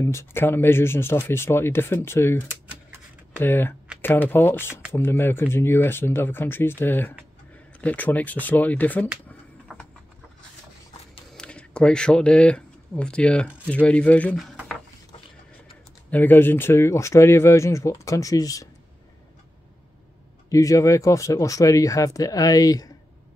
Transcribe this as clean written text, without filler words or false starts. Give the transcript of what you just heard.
And countermeasures and stuff is slightly different to their counterparts from the Americans in the US and other countries. Their electronics are slightly different. Great shot there of the Israeli version. Then it goes into Australia versions, what countries use the other aircraft. So Australia, you have the A.